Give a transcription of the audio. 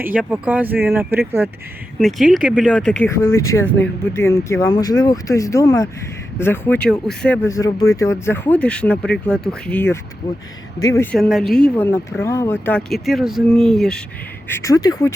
Я показую, наприклад, не тільки біля таких величезних будинків, а можливо, хтось вдома захоче у себе зробити. От заходиш, наприклад, у хвіртку, дивишся наліво, направо, так, і ти розумієш, що ти хочеш.